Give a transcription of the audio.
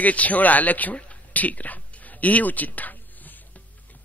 छोड़ा लक्ष्मण, ठीक रहा, यही उचित था।